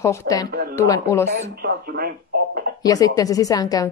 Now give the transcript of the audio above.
Hohteen, tulen ulos. Ja sitten se sisäänkäynti.